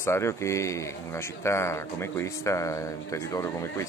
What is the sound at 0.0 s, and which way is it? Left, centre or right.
Speech, centre.